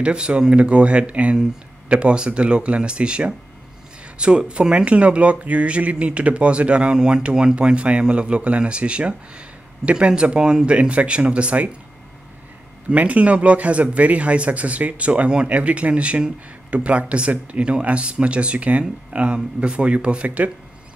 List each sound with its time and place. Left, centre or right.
0.0 s speech: centre
12.9 s speech: right